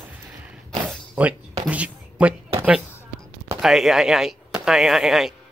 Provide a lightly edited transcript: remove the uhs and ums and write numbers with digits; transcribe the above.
Wait, wait, wait. I.